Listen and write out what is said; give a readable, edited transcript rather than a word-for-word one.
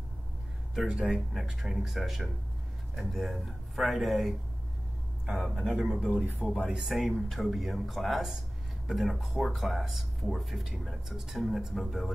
Thursday, next training session. And then Friday, another mobility full body, same Toby M class, but then a core class for 15 minutes. So it's 10 minutes of mobility.